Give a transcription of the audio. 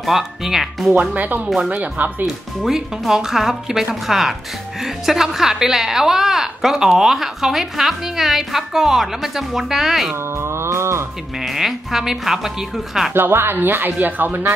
ก็นี่ไง ม้วนไหมต้องม้วนไหมอย่าพับสิ อุ้ยน้องๆครับพี่ใบทำขาด ฉันทำขาดไปแล้วอะก็อ๋อเขาให้พับนี่ไงพับก่อนแล้วมันจะม้วนได้ อ๋อ เห็นไหมถ้าไม่พับเมื่อกี้คือขาด เราว่าอันเนี้ยไอเดียเขามันน่า